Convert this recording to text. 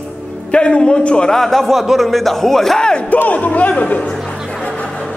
Quer ir no monte orar, dar voadora no meio da rua. Ei, tudo, ai meu Deus.